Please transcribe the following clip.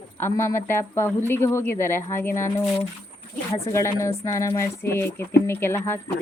ಅಮ್ಮ ಮತ್ತು ಅಪ್ಪ ಹುಲ್ಲಿಗೆ ಹೋಗಿದ್ದಾರೆ. ಹಾಗೆ ನಾನು ಹಸುಗಳನ್ನು ಸ್ನಾನ ಮಾಡಿಸಿ ತಿನ್ನಲಿಕ್ಕೆಲ್ಲ ಹಾಕಿದೆ.